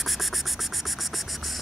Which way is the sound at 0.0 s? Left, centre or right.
Centre.